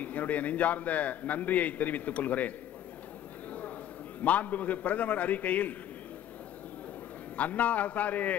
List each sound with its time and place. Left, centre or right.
0.0 s a man's voice: left
4.2 s a man's voice: left
7.3 s a man's voice: left